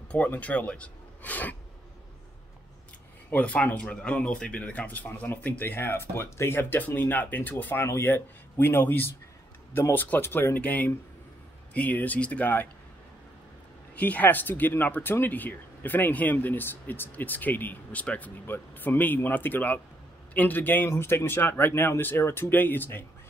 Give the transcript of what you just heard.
Portland Trailblazers. Or the finals, rather. I don't know if they've been to the conference finals. I don't think they have. But they have definitely not been to a final yet. We know he's the most clutch player in the game. He is. He's the guy. He has to get an opportunity here. If it ain't him, then it's KD, respectfully. But for me, when I think about end of the game, who's taking the shot right now in this era today, it's Dame.